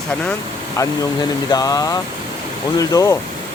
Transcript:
사는 안용현입니다. 오늘도